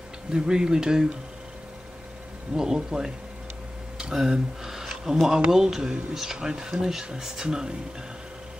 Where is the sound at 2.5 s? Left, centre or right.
Centre.